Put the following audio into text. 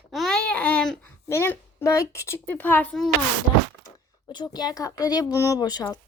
Ama benim böyle küçük bir parfüm vardı. O çok yer kaplıyor diye bunu boşalttım.